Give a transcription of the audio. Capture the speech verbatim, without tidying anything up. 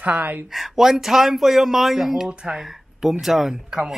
Time. One time for your mind. The whole time. Boomtown. Come on.